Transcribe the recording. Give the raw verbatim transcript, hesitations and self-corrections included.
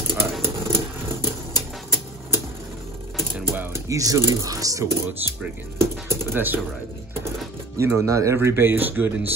Alright. And wow, it easily lost the World Spriggan. But that's alright. You know, not every bay is good in